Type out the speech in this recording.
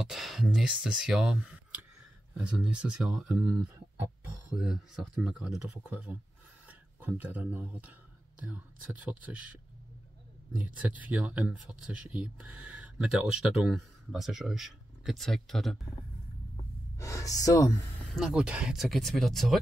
Nächstes Jahr, also nächstes Jahr im April, sagte mir gerade der Verkäufer, kommt der danach, der Z40, nee, Z4 M40i mit der Ausstattung, was ich euch gezeigt hatte. So, na gut, jetzt geht's wieder zurück.